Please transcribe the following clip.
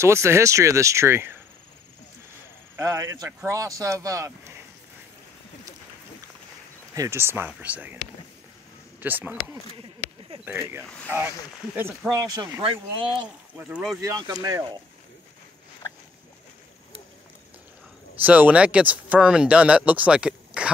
So what's the history of this tree? It's a cross of... Here, just smile for a second. Just smile. There you go. It's a cross of Great Wall with a Rosseyanka male. So when that gets firm and done, that looks like it